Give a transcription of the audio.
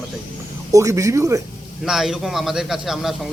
চাই। ও কি বিজেপি করে? না, এরকম আমাদের কাছে আমরা।